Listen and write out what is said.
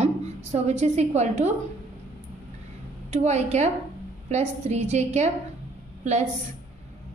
So which is equal to 2i cap plus 3j cap plus